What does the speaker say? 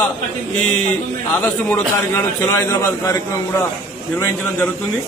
ఈ ఆగస్టు 3వ తారీఖు నాడు చలో హైదరాబాద్ కార్యక్రమం కూడా నిర్వహించడం జరుగుతుంది.